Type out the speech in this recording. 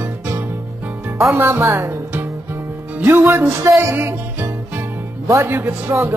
On my mind, you wouldn't stay, but you get stronger.